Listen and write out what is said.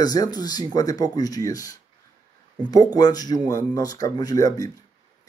350 e poucos dias. Um pouco antes de um ano, nós acabamos de ler a Bíblia.